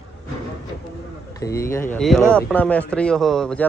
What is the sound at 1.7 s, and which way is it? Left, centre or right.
Speech, centre.